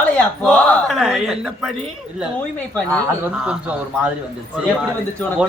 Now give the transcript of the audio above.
அப்போ? போகல, என்ன பணி? இல்ல. தூய்மை பணி. அது வந்து கொஞ்சம் ஒரு மாதிரி வந்துருச்சு. எப்படி வந்துச்சு உனக்கு?